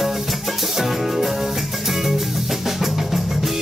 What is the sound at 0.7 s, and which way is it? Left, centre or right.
Music, centre.